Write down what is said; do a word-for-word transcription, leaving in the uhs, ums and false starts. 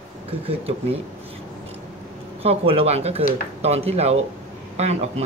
คือคือจุกนี้ ข้อควรระวังก็คือตอนที่เราป้านออกมา